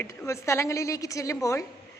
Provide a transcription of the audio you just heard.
സ്ഥലങ്ങളിലേക്ക് ചെല്ലുമ്പോൾ.